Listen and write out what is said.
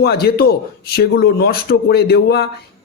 যেত সেগুলো নষ্ট করে দেওয়া।